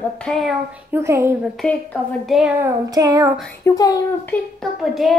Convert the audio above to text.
A pound. You can't even pick up a damn town. You can't even pick up a damn.